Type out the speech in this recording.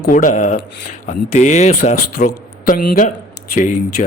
కూడా అంతే శాస్త్రోక్తంగా చేయించారు.